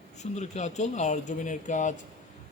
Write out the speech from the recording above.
সুন্দর একটি আঁচল আর জমিনের কাজ।